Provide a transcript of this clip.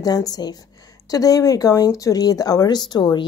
And safe. Today we're going to read our story.